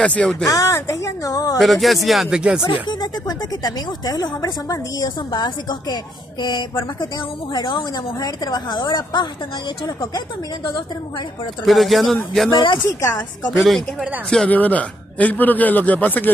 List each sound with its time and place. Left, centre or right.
0.0 s speech: centre
0.5 s a woman's voice: left
1.6 s speech: centre
2.3 s speech: centre
2.6 s speech: left
5.3 s speech: left
7.5 s speech: left
8.2 s speech: left
11.6 s speech: centre
12.4 s speech: left
13.5 s speech: centre
14.5 s a man's voice: centre